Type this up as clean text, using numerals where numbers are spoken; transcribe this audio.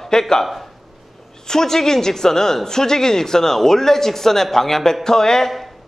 그러니까 수직인 직선은 원래 직선의 방향 벡터의